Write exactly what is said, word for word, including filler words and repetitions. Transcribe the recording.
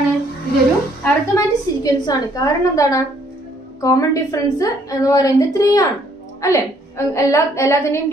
ഇതൊരു arithmetic sequence ആണ്. കാരണം എന്താണ്? കോമൺ ഡിഫറൻസ് എന്ന് പറയുന്നത് ത്രീ ആണ്, അല്ലെ? എല്ലാ എല്ലാത്തിന്റെയും.